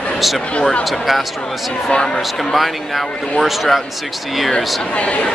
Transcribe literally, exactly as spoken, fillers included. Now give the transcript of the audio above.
Support to pastoralists and farmers, combining now with the worst drought in sixty years.